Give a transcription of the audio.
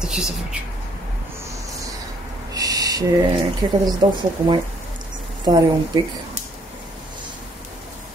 Ce să faci? Și cred că trebuie să dau focul mai tare un pic.